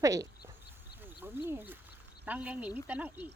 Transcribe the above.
พระเอก บ่มี หนังเรื่องนี้มีแต่นางเอก